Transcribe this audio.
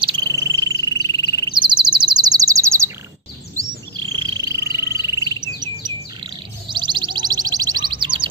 (no speech)